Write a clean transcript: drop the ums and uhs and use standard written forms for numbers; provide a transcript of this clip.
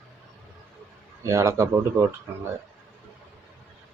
ஏலக்காய் போட்டு போட்டிருக்காங்க.